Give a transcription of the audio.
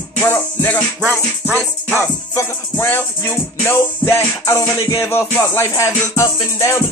Run up, nigga, run, run, up. Fuck around, you know that I don't really give a fuck. Life has us up and down.